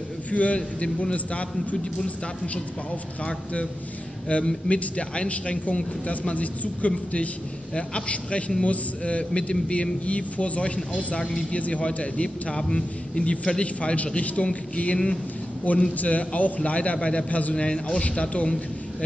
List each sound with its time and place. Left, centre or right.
0.3 s a man's voice: left
4.3 s a man's voice: left
7.7 s a man's voice: left
11.8 s a man's voice: left
17.3 s a man's voice: left
17.6 s a man's voice: left